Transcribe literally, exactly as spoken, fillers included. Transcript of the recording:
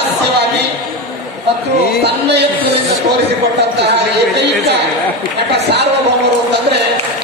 ಹಾಸ್ಯವಾಗಿ ಮತ್ತು ತನ್ಮಯತ್ವದಿಂದ ತೋರಿಸಿಕೊಟ್ಟಂತಹ ಏಕೈಕ ನಟ ಸಾರ್ವಭೌಮರು ಅಂತಂದ್ರೆ.